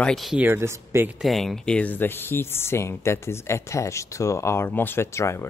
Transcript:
Right here, this big thing is the heat sink that is attached to our MOSFET driver.